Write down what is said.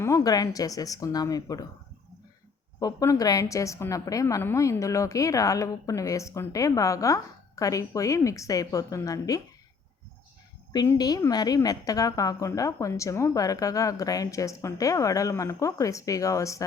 Grind చేసేసుకుందాము. ఇప్పుడు పప్పును గ్రైండ్ చేసుకున్నప్పుడే మనము ఇందులోకి రాళ్ళ ఉప్పును వేసుకుంటే బాగా కరిగిపోయి మిక్స్ అయిపోతుందండి. పిండి మరి మెత్తగా కాకుండా కొంచెము బరకగా గ్రైండ్ చేసుకుంటే వడలు మనకు క్రిస్పీగా వస్తాయి.